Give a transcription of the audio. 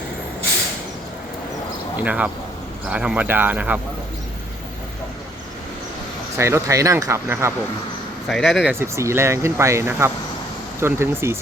นี่นะครับ ขาธรรมดานะครับ ใส่รถไถนั่งขับนะครับผมใส่ได้ตั้งแต่ 14 แรงขึ้นไปนะครับ จนถึง